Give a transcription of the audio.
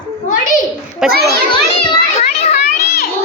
પછી.